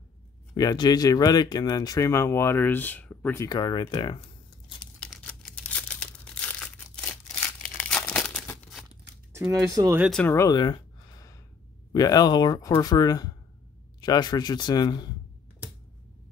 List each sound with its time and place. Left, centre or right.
0.6 s speech: centre
5.0 s crumpling: centre
9.3 s speech: centre
10.0 s speech: centre